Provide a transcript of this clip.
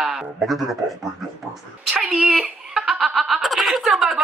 Maganda na po ako pero hindi ako perfect. Charlie! So bago